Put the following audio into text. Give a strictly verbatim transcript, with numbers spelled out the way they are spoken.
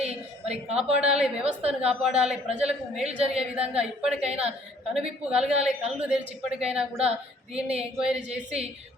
మరి కాపాడాలి, వ్యవస్థను కాపాడాలి, ప్రజలకు మేలు జరిగే విధంగా ఇప్పటికైనా కనువిప్పు కలగాలి. కళ్ళు తెరిచి ఇప్పటికైనా కూడా దీన్ని ఎంక్వైరీ చేసి.